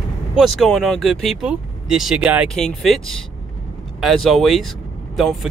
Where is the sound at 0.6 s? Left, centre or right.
Centre.